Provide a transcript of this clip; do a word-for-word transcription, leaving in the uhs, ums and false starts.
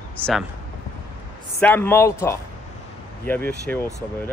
Sam. Sam Malta diye bir şey olsa böyle.